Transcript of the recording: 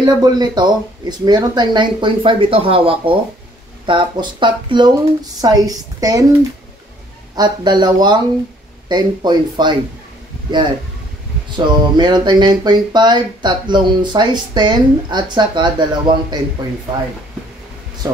Available nito is meron tayong 9.5, ito hawak ko. Tapos tatlong size 10 at dalawang 10.5. Yan. So, meron tayong 9.5, tatlong size 10 at saka dalawang 10.5. So,